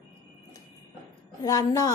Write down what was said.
রান্না।